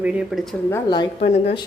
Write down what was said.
Video பிடிச்சிருந்தால் like பண்ணுங்கள்.